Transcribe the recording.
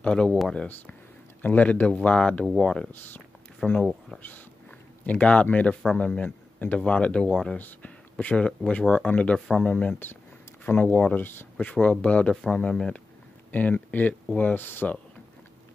Of the waters, and let it divide the waters from the waters. And God made a firmament and divided the waters which were under the firmament from the waters which were above the firmament. And it was so.